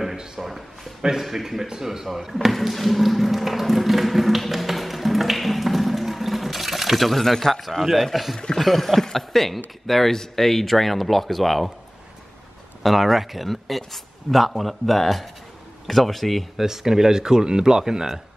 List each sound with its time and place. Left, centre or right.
0.4 s a sound: centre
2.0 s speech: centre
2.7 s tap: centre
7.8 s speech: centre
12.8 s speech: centre
16.5 s speech: centre